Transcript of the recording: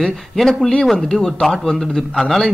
எனக்குள்ளேயே வந்துட்டு ஒரு தாட் வந்துடுது. அதனால.